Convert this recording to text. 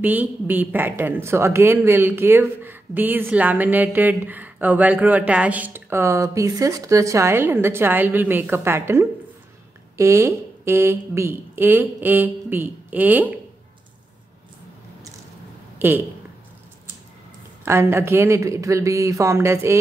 B, B pattern. So again we'll give these laminated Velcro attached pieces to the child, and the child will make a pattern. A, A, B, A, A, B, A, A. And again it will be formed as A,